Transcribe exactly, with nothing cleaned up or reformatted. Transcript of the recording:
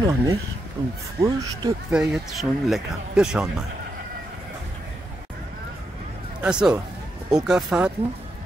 Noch nicht. Und Frühstück wäre jetzt schon lecker. Wir schauen mal. Achso, Okerfahrten.